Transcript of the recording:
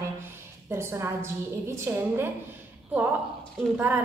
Personaggi e vicende, può imparare.